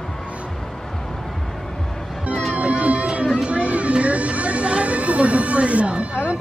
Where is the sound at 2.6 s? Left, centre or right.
Right.